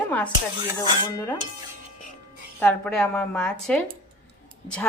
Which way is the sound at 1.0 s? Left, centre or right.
Centre.